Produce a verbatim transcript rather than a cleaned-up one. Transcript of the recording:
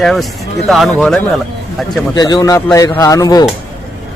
त्यावेळेस इथं अनुभवायला मिळाला हा तुमच्या चमत्कार. जीवनातला एक हा अनुभव.